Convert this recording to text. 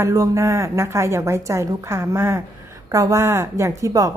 ล่วงหน้านะคะ อย่าไว้ใจลูกค้ามาก เพราะว่าอย่างที่บอก